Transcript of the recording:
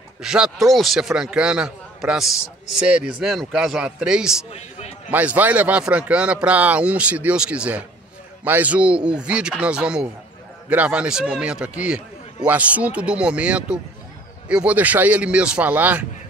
Já trouxe a Francana para as séries, né? No caso a A3, mas vai levar a Francana para A1 se Deus quiser. Mas o vídeo que nós vamos gravar nesse momento aqui, o assunto do momento, eu vou deixar ele mesmo falar.